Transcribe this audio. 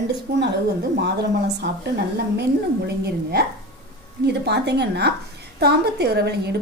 2 spoon அளவு வந்து மாதுளம்பழம் சாப்பிட்டு நல்லா மென்று முழுங்கிருங்க. இது பார்த்தீங்கன்னா தாம்பத்திய உறவில்.